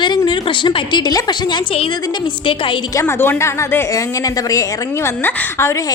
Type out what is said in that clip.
ഇതുവരെ ഇങ്ങനെ ഒരു പ്രശ്നം പറ്റിയിട്ടില്ല. പക്ഷേ ഞാൻ ചെയ്തതിന്റെ മിസ്റ്റേക്ക് ആയിരിക്കാം. അതുകൊണ്ടാണ് അത് ഇങ്ങനെ എന്താ പറയുക ഇറങ്ങി വന്ന് ആ ഒരു.